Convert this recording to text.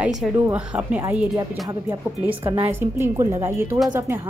Eye shadow अपने eye area पे जहाँ पे भी आपको प्लेस करना है सिंपली इनको लगाइए, थोड़ा सा अपने।